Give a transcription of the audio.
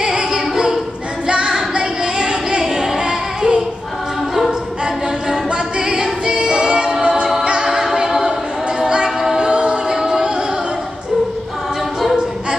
Begging, please stop playing games. I don't know what this is, but you got me good, just like you knew you would. I